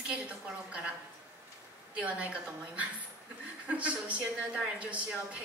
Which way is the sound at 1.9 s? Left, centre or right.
Centre.